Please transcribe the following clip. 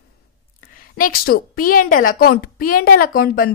Next P&L account. P&L account ಬಂದ್ಬಿಟ್ಟು.